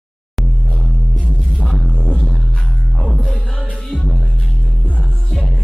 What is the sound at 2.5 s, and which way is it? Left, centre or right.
Music, left.